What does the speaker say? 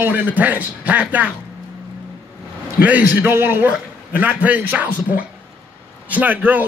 In the pants, half down. Lazy, don't want to work, and not paying child support. It's like girls.